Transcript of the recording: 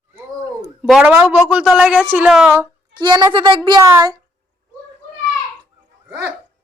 বড়বাবু বকুলতলায় গেছিল, কি এনেছে দেখবি আয়।